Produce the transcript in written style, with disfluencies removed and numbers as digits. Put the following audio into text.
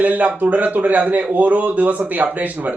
എല്ലാം തുടരെ തുടരെ അതിനെ ഓരോ ദിവസത്തെ അപ്ഡേഷൻ വരുന്നത്.